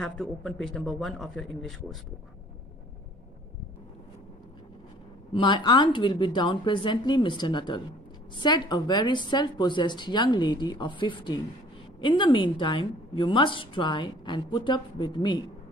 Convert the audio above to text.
Have to open page number 1 of your English course book. My aunt will be down presently, Mr. Nutall, said a very self-possessed young lady of 15. In the meantime, you must try and put up with me.